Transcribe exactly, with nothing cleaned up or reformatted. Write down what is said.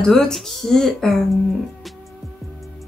D'autres qui euh,